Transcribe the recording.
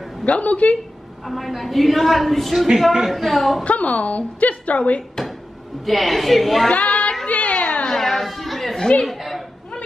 Go, Mookie. I might not. Do you know how to shoot guard? No. Come on. Just throw it. Dang. God damn. Yeah, she missed it. Let me